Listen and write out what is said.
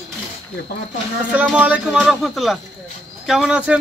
আসসালামু আলাইকুম ওয়া রাহমাতুল্লাহ, কেমন আছেন?